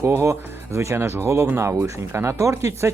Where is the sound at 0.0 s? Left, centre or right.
Right.